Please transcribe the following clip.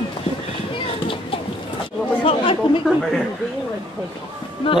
It's not like.